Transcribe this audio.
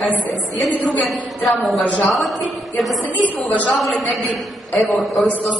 HSS. Jedni druge trebamo uvažavati, jer da se nismo uvažavali ne bi, evo, ovih 100.